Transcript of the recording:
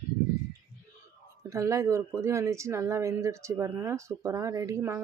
நல்லா இது ஒரு கொதி வந்துச்சு, நல்லா வெந்துடுச்சு பாருங்கள். சூப்பராக ரெடி. மாங்காய்.